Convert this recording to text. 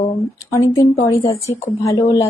অনেকদিন পরই যাচ্ছি, খুব ভালোও।